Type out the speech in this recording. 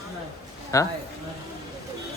हा.